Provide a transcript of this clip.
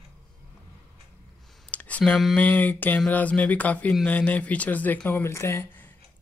इसमें हमें कैमराज में भी काफ़ी नए नए फीचर्स देखने को मिलते हैं।